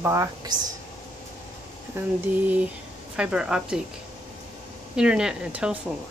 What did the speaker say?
Box and the fiber optic internet and telephone.